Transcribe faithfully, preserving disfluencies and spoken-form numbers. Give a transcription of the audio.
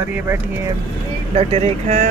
और ये बैठी है डॉक्टर रेखा।